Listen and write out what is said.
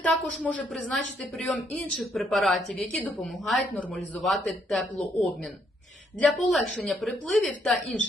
Також може призначити прийом інших препаратів, які допомагають нормалізувати теплообмін. Для полегшення припливів та інших.